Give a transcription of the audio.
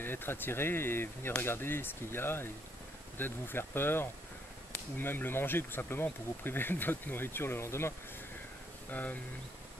Être attiré et venir regarder ce qu'il y a et peut-être vous faire peur, ou même le manger tout simplement pour vous priver de votre nourriture le lendemain.